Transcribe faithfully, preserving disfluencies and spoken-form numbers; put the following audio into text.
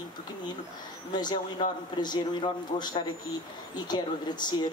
Pequenino, mas é um enorme prazer, um enorme gosto estar aqui e quero agradecer.